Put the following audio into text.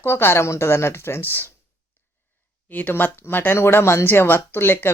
తక్కువ కారం ఉంటుంది అన్నట్టు ఫ్రెండ్స్. ఇటు మటన్ కూడా మంచిగా వత్తు లెక్క.